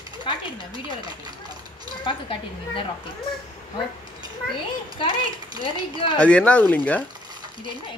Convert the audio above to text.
காட்டிடுங்க, வீடியோல காட்டிடுங்க. அப்பாக்கு காட்டிடுங்க இந்த rocket. Okay, correct, very good. அது என்ன ஆகுலிங்க? இது என்ன?